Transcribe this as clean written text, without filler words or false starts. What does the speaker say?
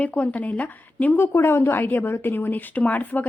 ಬೇಕು ಅಂತಲೇ ಇಲ್ಲ, ನಿಮಗೂ ಕೂಡ ಒಂದು ಐಡಿಯಾ ಬರುತ್ತೆ ನೀವು ನೆಕ್ಸ್ಟ್ ಮಾಡಿಸುವಾಗ.